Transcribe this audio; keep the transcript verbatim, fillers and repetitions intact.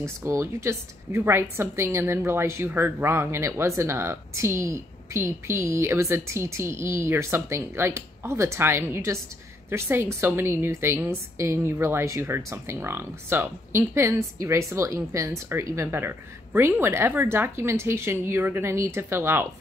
School, you just, you write something and then realize you heard wrong and it wasn't a T P P, it was a T T E or something. Like all the time, you just, they're saying so many new things and you realize you heard something wrong. So ink pens, erasable ink pens are even better. Bring whatever documentation you're gonna need to fill out.